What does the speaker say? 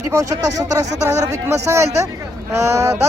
पाहू शकता, 17-17 हजार रुपये किंमत सांगायला तर.